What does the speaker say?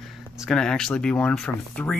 It's going to actually be one from 3